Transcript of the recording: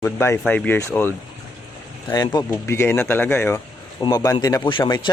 Goodbye, 5 years old. Ayan po, bubigay na talaga eh. Oh. Umabante na po siya. May